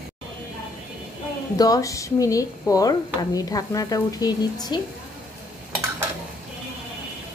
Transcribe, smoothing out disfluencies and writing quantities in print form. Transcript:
10 minute পর আমি ঢাকনাটা উঠিয়ে নিচ্ছি।